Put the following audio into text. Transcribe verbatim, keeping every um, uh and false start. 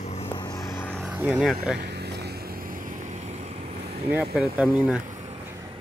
Iya, ini akre. Ini Pertamina.